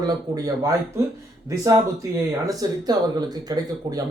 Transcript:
கொள்ளக்கூடிய வாய்ப்பு திசாபுத்தியை அனுசரித்து அவர்களுக்கு கிடைக்கக்கூடிய.